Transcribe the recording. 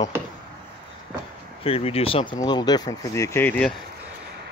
Figured we'd do something a little different for the Acadia.